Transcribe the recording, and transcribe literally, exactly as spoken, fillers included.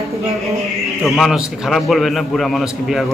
পারবো। তো মানুষকে খারাপ বলবেন না, বুড়া মানুষকে বিয়া?